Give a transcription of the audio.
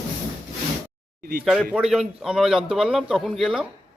তারপরে পরে যখন আমরা জানতে পারলাম তখন গেলাম।